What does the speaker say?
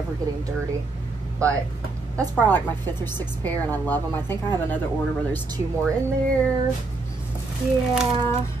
Ever getting dirty. But that's probably like my fifth or sixth pair, and I love them. I think I have another order where there's two more in there. Yeah.